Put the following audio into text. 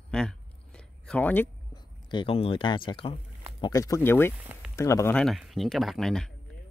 Ha. Khó nhất thì con người ta sẽ có một cái phương giải quyết. Tức là bà con thấy nè, những cái bạc này nè.